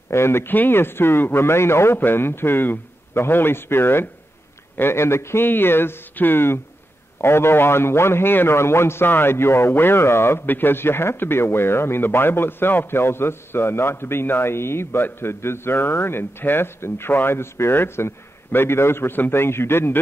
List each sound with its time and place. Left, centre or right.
0.1 s speech: left
0.5 s a man's voice: left
2.0 s a man's voice: left
8.5 s speech: left
10.4 s a man's voice: left
14.5 s a man's voice: left